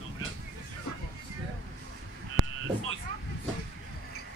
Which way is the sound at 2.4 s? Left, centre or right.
Right.